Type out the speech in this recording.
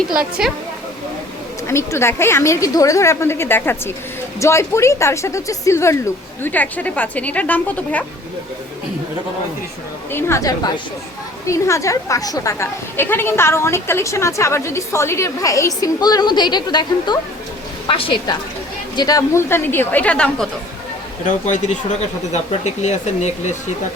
লাগছে। আমি একটু দেখাই, আমি আর কি ধরে ধরে আপনাদেরকে দেখাচ্ছি। জয়পুরি, তার সাথে হচ্ছে সিলভার লুক, দুইটা একসাথে পাচ্ছেন। এটার দাম কত ভাইয়া? 3500, 3500 টাকা। এখানে কিন্তু আরো অনেক কালেকশন আছে। আবার যদি সলিডের ভাই, এই সিম্পলের মধ্যে এটা একটু দেখেন তো, পাশে এটা যেটা মুলতানি দিয়ে, এটার দাম কত? এটাও 3500 টাকার সাথে জাপটা টেকলি আছে, নেকলেস, সীতা।